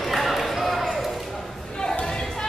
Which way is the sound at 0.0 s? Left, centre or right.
Centre.